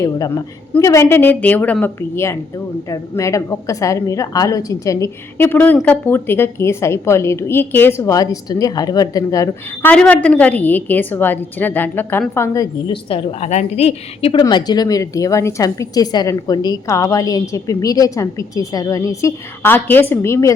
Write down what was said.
దేవుడమ్మ. ఇంకా వెంటనే దేవుడమ్మ పియ్యే అంటూ ఉంటాడు, మేడం ఒక్కసారి మీరు ఆలోచించండి, ఇప్పుడు ఇంకా పూర్తిగా కేసు అయిపోలేదు. ఈ కేసు వాదిస్తుంది హరివర్ధన్ గారు. హరివర్ధన్ గారు ఏ కేసు వాదించినా దాంట్లో కన్ఫామ్గా గెలుస్తారు. అలాంటిది ఇప్పుడు మధ్యలో మీరు దేవాన్ని చంపించేశారనుకోండి, కావాలి అని చెప్పి మీరే చంపించేశారు అనేసి ఆ కేసు మీ మీద.